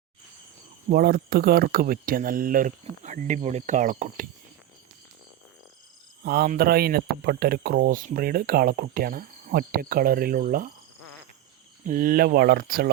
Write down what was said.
വളർത്തുകാർക്ക് പറ്റിയ നല്ലൊരു അടിപൊളി കാളക്കുട്ടി. ആന്ധ്ര ഇനത്തിൽപ്പെട്ട ഒരു ക്രോസ് ബ്രീഡ് കാളക്കുട്ടിയാണ്. ഒറ്റ കളറിലുള്ള നല്ല വളർച്ചയുള്ള.